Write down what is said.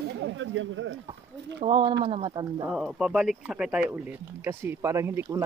Kawawa naman na matanda. Oo, pabalik sakay tayo ulit. Kasi parang hindi ko na.